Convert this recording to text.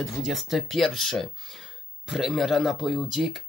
2021. Premiera napoju Dzik.